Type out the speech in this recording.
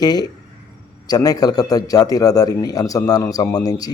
చెన్నై కలకత్తా జాతీయ రహదారిని అనుసంధానం సంబంధించి.